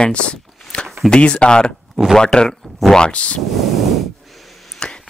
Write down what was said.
Friends, these are water warts.